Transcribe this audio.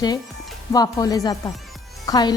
वाफवले जातात. खायला.